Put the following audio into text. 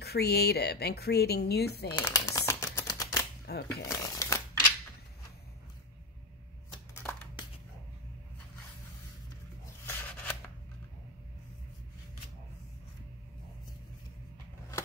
Creative and creating new things. Okay.